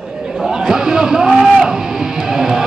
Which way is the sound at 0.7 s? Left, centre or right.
Centre.